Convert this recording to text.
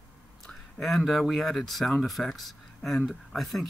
And we added sound effects, and I think